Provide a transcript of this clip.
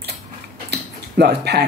That is peng.